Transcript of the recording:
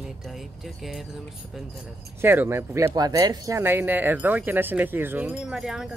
Είναι Αίπτιο και 7ο στο Πενταλέπτο. Χαίρομαι που βλέπω αδέρφια να είναι εδώ και να συνεχίζουν. Είμαι η Μαριάννα.